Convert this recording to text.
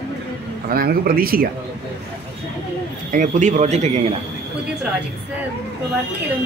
അപ്പോൾ ഞങ്ങൾക്ക് പ്രതീക്ഷിക്കാം. പുതിയ പ്രോജക്റ്റൊക്കെ എങ്ങനെയാണ്? പുതിയ പ്രോജക്ട്സ് ഇപ്പോൾ വർക്ക്.